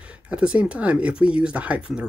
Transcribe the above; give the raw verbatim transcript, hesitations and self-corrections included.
At the same time, if we use the height from the